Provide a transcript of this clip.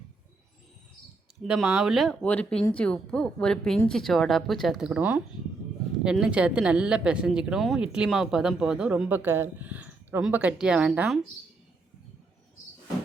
இந்த மாவில் ஒரு பிஞ்சு உப்பு, ஒரு பிஞ்சு சோடாப்பு சேர்த்துக்கிடுவோம். ரெண்டும் சேர்த்து நல்லா பிசைஞ்சிக்கிடுவோம். இட்லி மாவு பதம் போதும், ரொம்ப கட்டியாக வேண்டாம்.